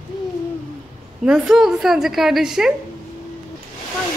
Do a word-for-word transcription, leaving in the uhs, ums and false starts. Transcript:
Nasıl oldu sence kardeşin?